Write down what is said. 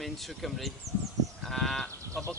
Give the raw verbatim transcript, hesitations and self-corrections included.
Mynd trwy Gymru a pobl.